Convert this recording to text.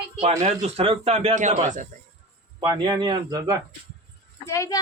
पाण्यात दुसऱ्या तांब्यात जा बाळा. ठेवायचं आहे. पाणी आणि आण जा, जा. जय.